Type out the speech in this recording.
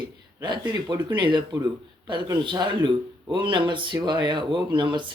రాత్రి పడుకునేటప్పుడు 11 సార్లు ఓం నమ శివాయ, ఓం నమ.